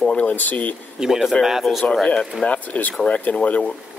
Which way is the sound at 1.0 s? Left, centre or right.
Centre.